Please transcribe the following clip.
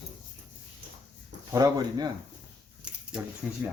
돌아버리면 여기 중심이.